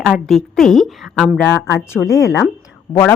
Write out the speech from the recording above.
আর দেখতেই আমরা আজ চলে এলাম।